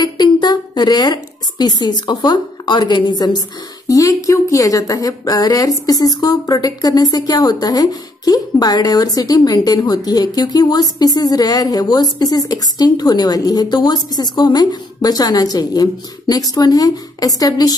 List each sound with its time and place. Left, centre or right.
0.0 s a woman's voice: left